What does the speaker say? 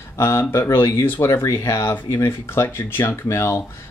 But really use whatever you have, even if you collect your junk mail.